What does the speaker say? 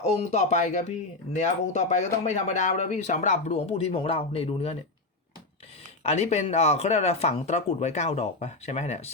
องค์ต่อไปครับพี่เนี่ยครับองค์ต่อไปก็ต้องไม่ธรรมดาแล้วพี่สำหรับหลวงปู่ทิมของเราเนี่ยดูเนื้อเนี่ย อันนี้เป็นเขาเรียกอะไรฝังตะกรุดไว้9ดอกปะใช่ไหมเนี่ย